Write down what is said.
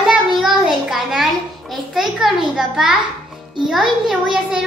Hola amigos del canal, estoy con mi papá y hoy le voy a hacer